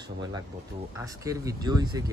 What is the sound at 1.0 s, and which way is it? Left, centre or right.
Speech, centre.